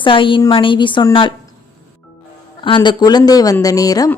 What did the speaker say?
விவசாயியின் மனைவி சொன்னாள். அந்த குழந்தை வந்த நேரம்.